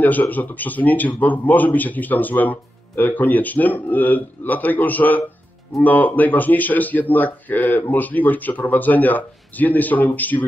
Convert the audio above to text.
Że to przesunięcie wyborów może być jakimś tam złem koniecznym, dlatego że no, najważniejsza jest jednak możliwość przeprowadzenia z jednej strony uczciwych